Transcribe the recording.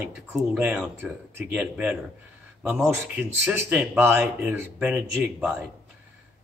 To cool down to get it better. My most consistent bite has been a jig bite.